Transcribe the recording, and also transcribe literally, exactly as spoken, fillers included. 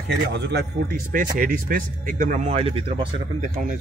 हजुरलाई foot space, head space एकदम। म अहिले भित्र बसेर पनि देखाउने।